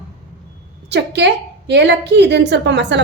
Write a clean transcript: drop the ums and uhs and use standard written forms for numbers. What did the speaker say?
ಚಕ್ಕೆ, ಏಲಕ್ಕಿ, ಇದೊಂದು ಸ್ವಲ್ಪ ಮಸಾಲ.